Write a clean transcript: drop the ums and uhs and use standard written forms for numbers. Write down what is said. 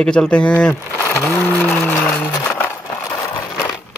लेके चलते हैं।